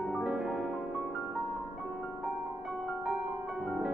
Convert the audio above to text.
(no speech)